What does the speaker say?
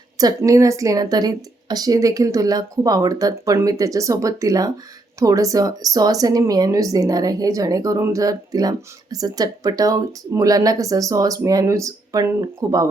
चटणी नसली ना तरी अशी देखील तुला खूप आवडतात, पण मी त्याच्यासोबत तिला थोडंसं सॉस आणि मेयोनीज देणार आहे, जेणेकरून जर तिला असं चटपटं, मुलांना कसं सॉस मेयोनीज पण खूप आवडतं.